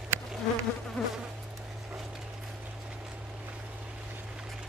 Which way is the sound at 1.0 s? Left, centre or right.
Left.